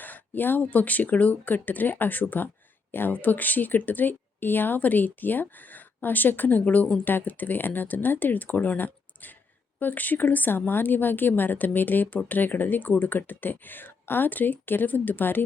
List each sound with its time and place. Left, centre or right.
0.0 s a woman's voice: left